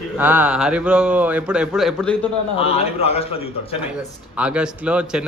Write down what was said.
Hari bro ఎప్పుడు దిగుతున్నావు అన్న? Hari bro ఆగస్ట్లో దిగుతాడు చెన్నై. ఆగస్ట్లో చెన్నై.